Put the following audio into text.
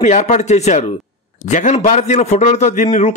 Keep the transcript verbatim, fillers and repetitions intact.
ఏర్పాటు చేశారు. జగన్ భారతీయుల ఫోటోలతో దీన్ని.